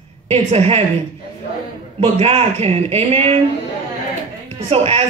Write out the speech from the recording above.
into heaven. But God can. Amen? So as